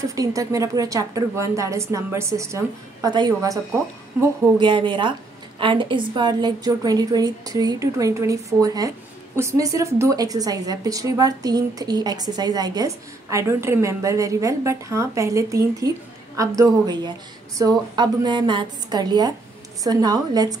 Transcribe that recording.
15 तक मेरा पूरा chapter 1 that is number system पता ही होगा सबको, वो हो गया है मेरा। एंड इस बार लाइक जो 2023 टू 2024 है उसमें सिर्फ 2 एक्सरसाइज है। पिछली बार 3 थी exercise I guess, I don't remember very well, but हाँ पहले 3 थी, अब 2 हो गई है। सो अब मैं मैथ्स कर लिया है। So now let's